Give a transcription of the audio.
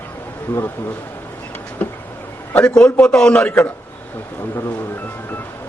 అది కోల్పోతా ఉన్నారు ఇక్కడ.